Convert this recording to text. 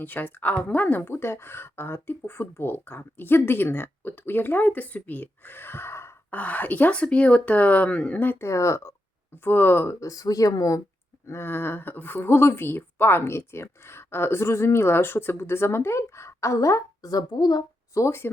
Часть, а в мене буде типу футболка. Єдине, от уявляєте собі, я собі, от, знаєте, в своєму в голові, в пам'яті зрозуміла, що це буде за модель, але забула зовсім.